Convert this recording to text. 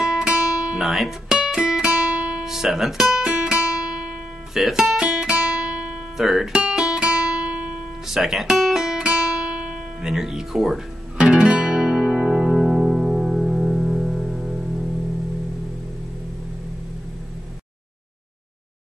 ninth, seventh, fifth, third, second, and then your E chord.